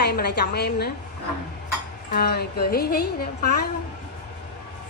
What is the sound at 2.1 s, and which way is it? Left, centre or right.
A woman's voice, left.